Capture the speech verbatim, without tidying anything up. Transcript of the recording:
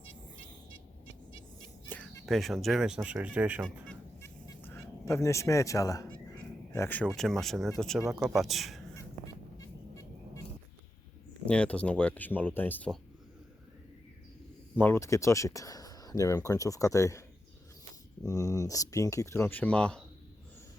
pięćdziesiąt dziewięć na sześćdziesiąt. Pewnie śmieć, ale jak się uczy maszyny, to trzeba kopać. Nie, to znowu jakieś maluteństwo. Malutkie cosik. Nie wiem, końcówka tej mm, spinki, którą się ma.